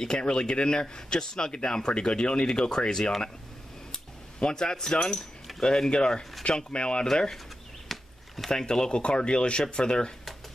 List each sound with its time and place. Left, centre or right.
0.0 s speech: centre
3.9 s keys jangling: centre
5.6 s speech: centre
7.9 s a sound: centre
8.5 s speech: centre